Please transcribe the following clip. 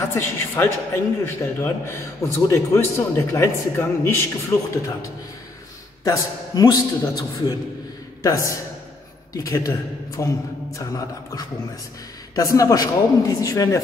Tatsächlich falsch eingestellt worden und so der größte und der kleinste Gang nicht gefluchtet hat. Das musste dazu führen, dass die Kette vom Zahnrad abgesprungen ist. Das sind aber Schrauben, die sich während der